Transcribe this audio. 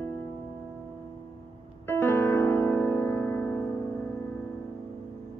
(no speech)